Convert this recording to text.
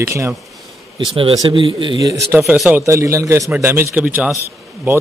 देख लें आप, इसमें वैसे भी ये स्टफ़ ऐसा होता है लीलन का, इसमें डैमेज का भी चांस बहुत।